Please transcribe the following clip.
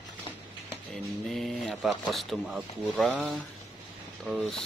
Ini apa kostum Akura, terus.